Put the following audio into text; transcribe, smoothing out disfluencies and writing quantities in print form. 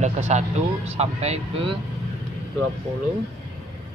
Ke 1 sampai ke 20.